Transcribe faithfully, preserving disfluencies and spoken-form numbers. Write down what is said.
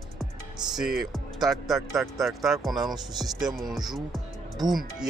C'est tac, tac, tac, tac, tac, on annonce le système, on joue, boum, il